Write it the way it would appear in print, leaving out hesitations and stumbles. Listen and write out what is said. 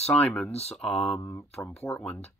Simons from Portland.